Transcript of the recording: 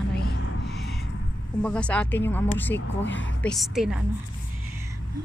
Ano eh. Kumbaga sa atin yung amorsiko, peste na ano.